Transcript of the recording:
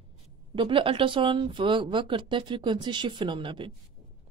Doppler ultrasound work करता है frequency shift phenomena पे।